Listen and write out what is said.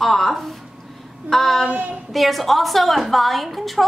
Off. There's also a volume control.